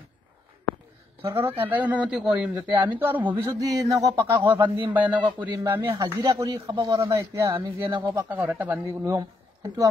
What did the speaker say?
চৰকাৰক এটাই অনুমতি কৰিম যাতে আমিতো আৰু ভৱিষ্যতে এনেকুৱা পাকা ঘৰ বান্ধিম বা এনেকুৱা কৰিম বা আমি হাজিৰা কৰি খাব পৰা নাই। এতিয়া আমি যে এনেকুৱা পাকা ঘৰ এটা বান্ধি ল'ম, সেইটো।